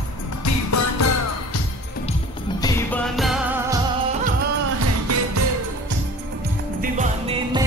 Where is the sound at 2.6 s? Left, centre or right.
Centre.